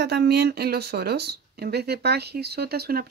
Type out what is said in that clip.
También en los oros, en vez de paje y sota es una